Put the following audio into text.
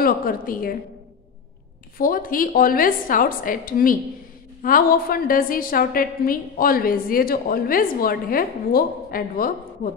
करती है। Fourth, he always shouts at me. How often does he shout at me? Always. ये जो always word है वो एडवर्ब होता।